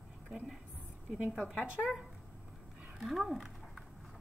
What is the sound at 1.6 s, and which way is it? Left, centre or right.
Speech, centre.